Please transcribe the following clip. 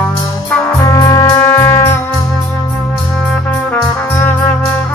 (no speech)